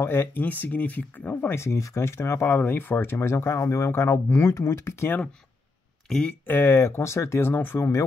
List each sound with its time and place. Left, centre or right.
0.0 s speech: left
1.5 s speech: left
2.4 s speech: left
6.0 s speech: centre
6.4 s speech: left